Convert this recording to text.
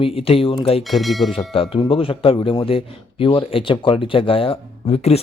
तुम्ही इथे येऊन गाई खरेदी करू शकता. तुम्ही बघू शकता व्हिडिओमध्ये प्युअर HF क्वालिटीच्या गाया विक्री.